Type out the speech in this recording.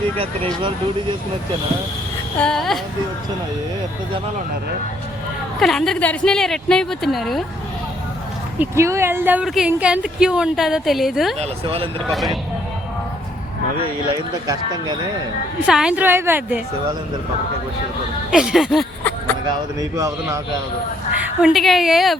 Duty చేసుకుని వచ్చాను, వచ్చాను. ఎంత జనాలు ఉన్నారు. కానీ అందరికి దర్శనాలే రిటర్న్ అయిపోతున్నారు. ఈ క్యూ వెళ్దాడికి ఇంకెంత క్యూ ఉంటుందో తెలియదు. చాలా శివాలయం కొబ్బరి మరి ఈ లైన్ తో కష్టం కానీ సాయంత్రం అయిపోద్ది. శివాలయం దగ్గర కొబ్బరికాయ కొట్టి వెళ్ళిపోతుంది. మనకు అవదు, నీకు అవదు, నాకు అవదు. ఒంటిగా.